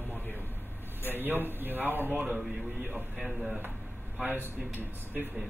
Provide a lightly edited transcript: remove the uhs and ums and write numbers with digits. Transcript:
Model. Yeah, in our model, we obtain the pile stiffness.